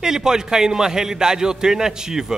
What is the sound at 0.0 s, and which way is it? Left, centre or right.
A man's voice, right.